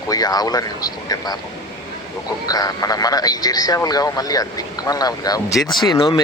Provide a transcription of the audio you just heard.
పోయి ఆవులను చూస్తుంటే పాపం ఒక్కొక్క మన ఈ జెర్సీ ఆవులు కావు, మళ్ళీ అది దిక్కుమాలిన ఆవులు కావు. Jersey no.